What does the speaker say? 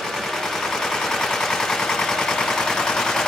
(no speech)